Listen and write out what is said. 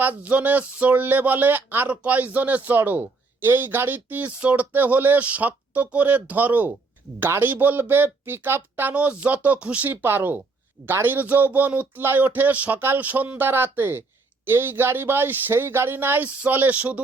পাঁচজনে চড়লে বলে আর কয়জনে চড়ো, এই গাড়িটি চড়তে হলে শক্ত করে ধরো। গাড়ি বলবে পিক আপ টানো যত খুশি পারো। গাড়ির যৌবন উতলায় ওঠে সকাল সন্ধ্যা রাতে। এই গাড়ি ভাই সেই গাড়ি নাই, চলে শুধু।